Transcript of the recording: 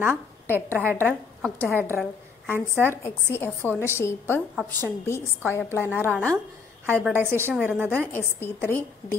Tetrahedral, octahedral. Answer XeF4-ന്റെ shape option B square planar ആണ്. Hybridisation വരുന്നത് sp3d.